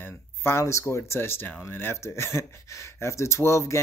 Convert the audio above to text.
Finally scored a touchdown, and after 12 games.